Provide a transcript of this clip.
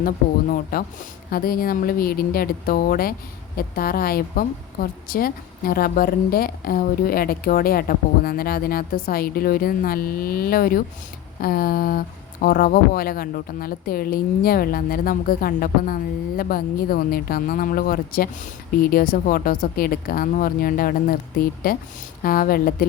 പോന്നു കേട്ടോ. അത് കഴിഞ്ഞ് നമ്മൾ വീടിന്റെ അടുത്തോടെ എത്താറായപ്പം കുറച്ച് റബ്ബറിന്റെ ഒരു ഇടയ്ക്കോടെയാട്ടോ പോകുന്നത്. അന്നേരം അതിനകത്ത് സൈഡിലൊരു നല്ലൊരു ഉറവ പോലെ കണ്ടു കേട്ടോ. നല്ല തെളിഞ്ഞ വെള്ളം. അന്നേരം നമുക്ക് കണ്ടപ്പോൾ നല്ല ഭംഗി തോന്നി കേട്ടോ. എന്നാൽ നമ്മൾ കുറച്ച് വീഡിയോസും ഫോട്ടോസൊക്കെ എടുക്കാമെന്ന് പറഞ്ഞുകൊണ്ട് അവിടെ നിർത്തിയിട്ട് ആ വെള്ളത്തിൽ.